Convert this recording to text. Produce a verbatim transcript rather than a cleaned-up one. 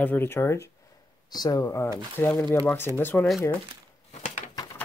Ever to charge. So um, today I'm going to be unboxing this one right here.